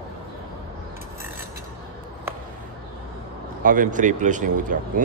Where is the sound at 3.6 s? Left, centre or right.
Right.